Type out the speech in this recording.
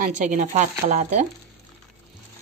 Anchagina farq qiladi.